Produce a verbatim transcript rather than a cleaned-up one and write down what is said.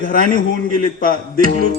घराणे होऊन गेलेत पा. देगलूर.